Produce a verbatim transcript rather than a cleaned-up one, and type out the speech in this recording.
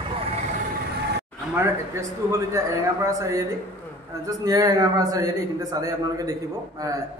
আমাৰ এড্ৰেছটো হ'ল এতিয়া এৰেঙাপাৰা চাৰিআলি, জাষ্ট নিয়াৰ এৰেঙাপাৰা চাৰিআলি। এইখিনিতে চালেই আপোনালোকে দেখিব।